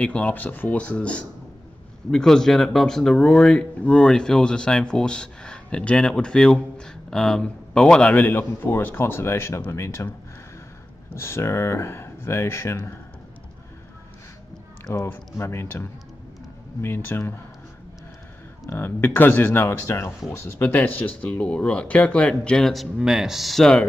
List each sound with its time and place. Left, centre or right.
0.0 s speech: centre; by 10.1 s left
11.1 s speech: left
14.9 s speech: left
18.7 s speech: left; by 22.7 s centre
22.9 s speech: centre